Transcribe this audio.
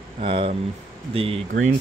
The green